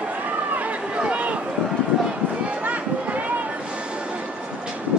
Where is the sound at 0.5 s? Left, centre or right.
Right.